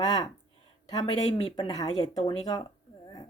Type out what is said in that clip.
ว่า ถ้าไม่ได้มีปัญหาใหญ่โตนี่ก็